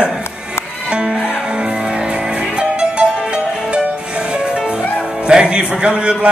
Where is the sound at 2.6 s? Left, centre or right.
Right.